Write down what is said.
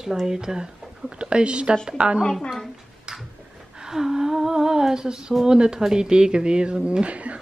Leute, guckt euch das an. Ah, es ist so eine tolle Idee gewesen.